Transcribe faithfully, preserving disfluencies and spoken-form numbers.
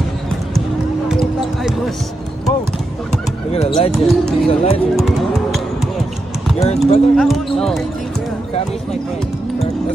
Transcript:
Ay, boss. Oh. Look at the legend. He's a legend. You're his brother? No. Crabby's my friend.